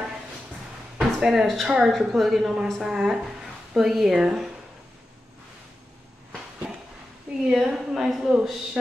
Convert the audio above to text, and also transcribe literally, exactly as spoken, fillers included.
This fat ass charger plugged in on my side. But yeah. Yeah, nice little shower.